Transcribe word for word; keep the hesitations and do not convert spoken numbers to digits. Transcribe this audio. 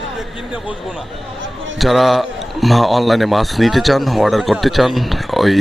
যারা মা অনলাইনে মাছ নিতে চান, অর্ডার করতে চান, ওই।